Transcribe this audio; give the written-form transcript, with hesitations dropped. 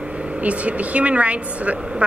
The human rights